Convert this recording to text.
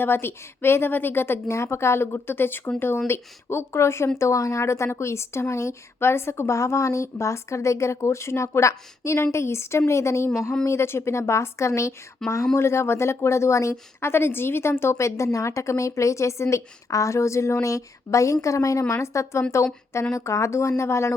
వేదవతి గత జ్ఞాపకాలు గుర్తు తెచ్చుకుంటూ ఉంది. ఉక్రోషంతో ఆనాడు తనకు ఇష్టమని, వరుసకు బావ అని భాస్కర్ దగ్గర కూర్చున్నా కూడా నేనంటే ఇష్టం లేదని మొహం మీద చెప్పిన భాస్కర్ని మామూలుగా వదలకూడదు అని అతని జీవితంతో పెద్ద నాటకమే ప్లే చేసింది. ఆ రోజుల్లోనే భయంకరమైన మనస్తత్వంతో తనను కాదు అన్న వాళ్ళను.